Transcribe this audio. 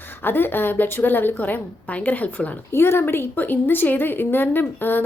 അത് blood sugar level കുറയാൻ ഭയങ്കര ഹെൽപ്ഫുള്ളാണ്. ഈ ഒരു റെമഡി ഇപ്പോൾ ഇന്ന് ചെയ്ത് ഇന്ന് തന്നെ.